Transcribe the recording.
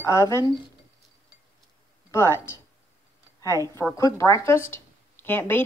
Oven. But, hey, for a quick breakfast, can't beat